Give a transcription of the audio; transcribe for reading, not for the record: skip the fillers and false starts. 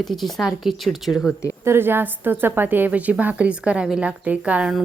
तिची सारखी चिडचिड होते. तर जास्त चपातीऐवजी भाकरीच करावी लागते, कारण.